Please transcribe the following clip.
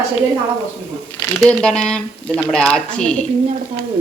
ഇത് എന്താണ്? ഇത് നമ്മുടെ ആച്ചി.